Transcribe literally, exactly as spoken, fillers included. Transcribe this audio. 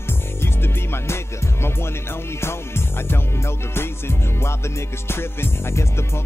Used to be my nigga, my one and only homie. I don't know the reason why the niggas tripping. I guess the punk.